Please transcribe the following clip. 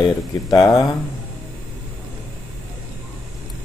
Air kita.